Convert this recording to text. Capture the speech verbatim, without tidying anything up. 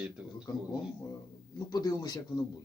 Виконком, е, ну, подивимося, як воно буде.